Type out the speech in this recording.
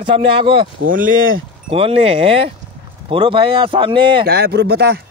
सामने आगो। कौन लिए? कौन लिए? प्रूफ है यहाँ सामने। क्या है प्रूफ बता।